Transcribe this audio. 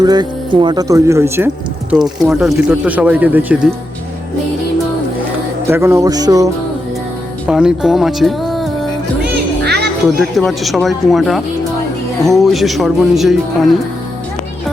জুড়ে কুয়াটা তৈরি হয়েছে। তো কুয়াটার ভিতরটা সবাইকে দেখিয়ে দিই। এখন অবশ্য পানি কম আছে। তো দেখতে পাচ্ছি সবাই কুয়াটা, এসে সর্বনিচেই পানি।